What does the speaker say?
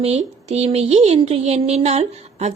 தீமையே என்று எண்ணினால்.